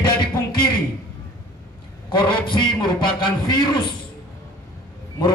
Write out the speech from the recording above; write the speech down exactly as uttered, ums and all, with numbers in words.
Tidak dipungkiri, korupsi merupakan virus.